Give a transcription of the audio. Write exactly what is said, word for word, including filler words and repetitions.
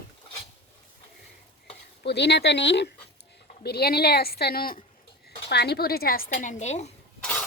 పుదీనాతోని బిర్యానీలో వేస్తాను, పానీపూరి చేస్తానండి.